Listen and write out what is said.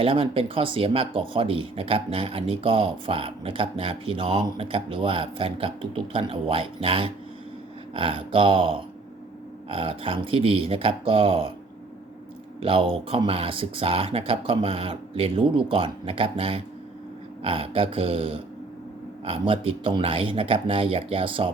แล้วมันเป็นข้อเสียมากกว่าข้อดีนะครับนะอันนี้ก็ฝากนะครับนะพี่น้องนะครับหรือว่าแฟนคลับทุกๆท่านเอาไว้นะ ก็ ทางที่ดีนะครับก็ เราเข้ามาศึกษานะครับเข้ามาเรียนรู้ดูก่อนนะครับนะ ก็คือ เมื่อติดตรงไหนนะครับนะอยากจะสอบ